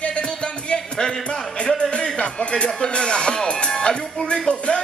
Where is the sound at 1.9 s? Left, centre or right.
Left.